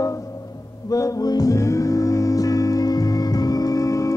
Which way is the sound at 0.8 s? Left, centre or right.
Left.